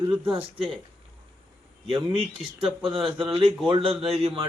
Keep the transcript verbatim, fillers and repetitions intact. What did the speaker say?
ವಿರುದ್ಧ ಅಷ್ಟೇ. M E ಕಿಷ್ಟಪ್ಪನ ಹೆಸರಲ್ಲಿ ಗೋಲ್ಡನ್ ಡೈರಿ ಮಾಡಿ.